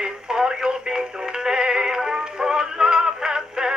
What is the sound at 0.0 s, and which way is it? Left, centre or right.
Synthetic singing, right.